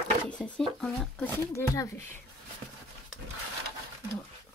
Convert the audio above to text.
Et ceci, on a aussi déjà vu. Donc,